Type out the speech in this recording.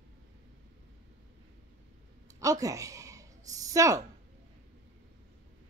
Okay, so.